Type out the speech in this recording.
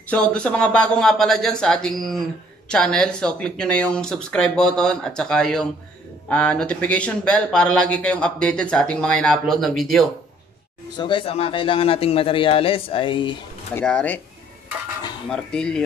So, doon sa mga bago nga pala dyan sa ating channel, so click nyo na yung subscribe button at saka yung notification bell para lagi kayong updated sa ating mga ina-upload na video. So guys, ang mga kailangan nating materyales ay lagari, martilyo.